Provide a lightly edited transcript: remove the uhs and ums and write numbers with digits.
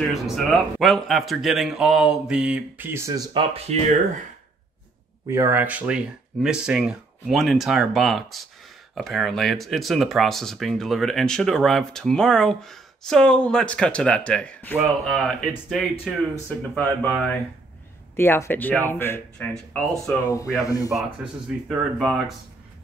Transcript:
And set it up. Well, after getting all the pieces up here, we are actually missing one entire box. Apparently, it's in the process of being delivered and should arrive tomorrow. So let's cut to that day. Well, it's day two, signified by the outfit change. The outfit change. Also, we have a new box. This is the third box.